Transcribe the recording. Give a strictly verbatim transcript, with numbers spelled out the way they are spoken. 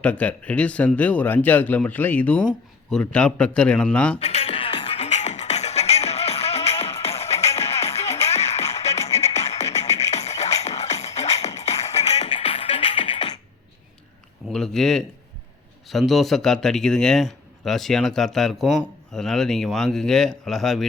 டக்கர் riddles வந்து ஒரு அஞ்சாறு கிலோமீட்டரில் இதுவும் ஒரு டாப் டக்கர் இடம் தான். உங்களுக்கு சந்தோஷ காற்று அடிக்குதுங்க, ராசியான காற்றா இருக்கும். அதனால் நீங்கள் வாங்குங்க, அழகாக வீடு.